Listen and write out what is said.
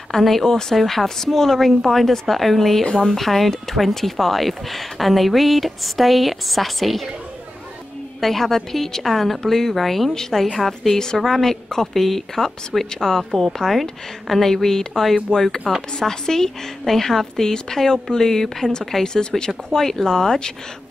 And they also have smaller ring binders for only £1.25, and they read, Stay Sassy. They have a peach and blue range. They have the ceramic coffee cups, which are £4, and they read, I woke up sassy. They have these pale blue pencil cases, which are quite large,